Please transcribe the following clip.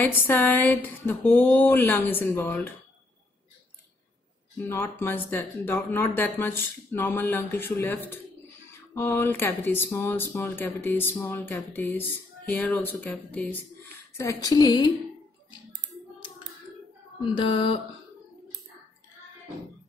Right side, the whole lung is involved. Not that much normal lung tissue left. All cavities, small, small cavities, small cavities. Here also cavities. So actually, the